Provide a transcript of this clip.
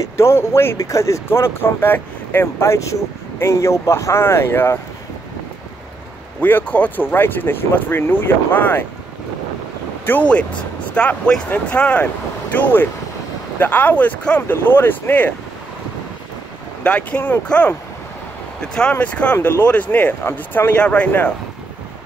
Don't wait, because it's going to come back and bite you in your behind, y'all. We are called to righteousness. You must renew your mind. Do it. Stop wasting time. Do it. The hour is come. The Lord is near. Thy kingdom come. The time has come. The Lord is near. I'm just telling y'all right now.